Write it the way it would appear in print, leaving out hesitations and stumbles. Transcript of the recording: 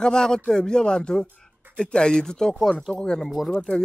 Bagotebia abanto echae yaito tokoonia tokogenda mogondo batebie.